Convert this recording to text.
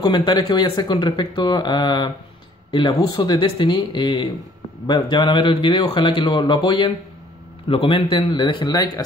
Comentarios que voy a hacer con respecto a el abuso de Destiny. Ya van a ver el video, ojalá que lo apoyen, lo comenten, le dejen like.